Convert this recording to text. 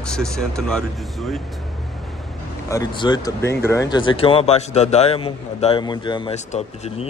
60 no aro 18. Aro 18 bem grande. Essa aqui é uma abaixo da Diamond. A Diamond é a mais top de linha.